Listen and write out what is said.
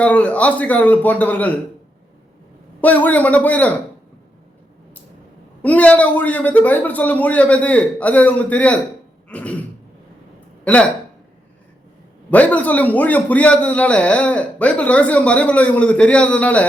ஆஸ்திகாரர்கள் போன்றவர்கள் போய் ஊழியம் பண்ண போயிடுறாங்க. உண்மையான ஊழியம் எது, பைபிள் சொல்லும் ஊழியம் எது, அது உங்களுக்கு தெரியாது. என்ன பைபிள் சொல்லும் ஊழியம் புரியாததுனால, பைபிள் ரகசியம் மறைவுள்ள உங்களுக்கு தெரியாததுனால.